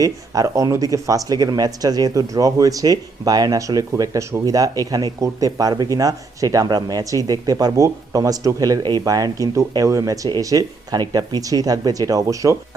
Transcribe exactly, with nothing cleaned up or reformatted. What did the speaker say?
আর অন্যদিকে ফার্স্ট লেগের ম্যাচটা যেহেতু ড্র হয়েছে, বায়ার্ন আসলে খুব একটা সুবিধা এখানে করতে পারবে কিনা সেটা আমরা ম্যাচেই দেখতে পারবো। টমাস টুখেলের এই বায়ার্ন কিন্তু অ্যাওয়ে ম্যাচে এসে খানিকটা পিছিয়েই থাকবে, যেটা অবশ্য।